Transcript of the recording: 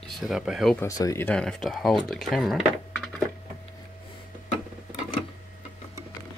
You set up a helper so that you don't have to hold the camera.